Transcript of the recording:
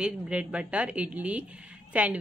Bread butter, idli, sandwich.